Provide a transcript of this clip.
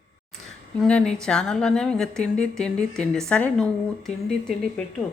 ఇంకా నీ ఛానల్లోనే ఇంకా తిండి తిండి తిండి. సరే, నువ్వు తిండి తిండి పెట్టు.